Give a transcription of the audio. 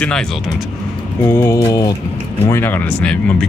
てないぞと思って、おー思いながらですね、びっ